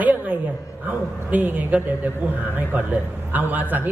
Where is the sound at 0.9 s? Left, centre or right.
Right.